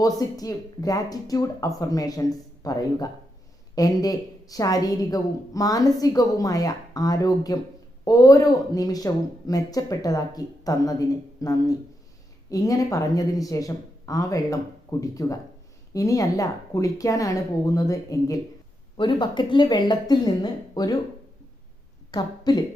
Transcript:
Positive gratitude affirmations പറയുക. എന്റെ ശാരീരികവും മാനസികവുമായ ആരോഗ്യം ഓരോ നിമിഷവും മെച്ചപ്പെട്ടതാക്കി തന്നതിന് നന്ദി. ഇങ്ങനെ പറഞ്ഞതിന് ശേഷം ആ വെള്ളം കുടിക്കുക. ഇനിയല്ല കുളിക്കാനാണ് പോകുന്നത് എങ്കിൽ ഒരു ബക്കറ്റിലെ വെള്ളത്തിൽ നിന്ന് ഒരു കപ്പിൽ.